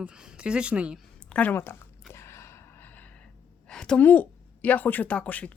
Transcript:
Фізично ні. Кажемо так. Тому я хочу також.